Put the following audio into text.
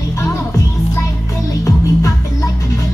In the jeans like Billy, you be popping like a.